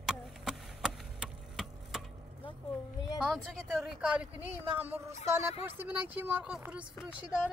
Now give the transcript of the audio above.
ها، چون که تو روی کاری کنی، ما همون روستا نپرسی بینن کی مرغ و خروس فروشی داره؟